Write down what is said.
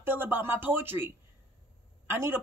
Feel about my poetry. I need a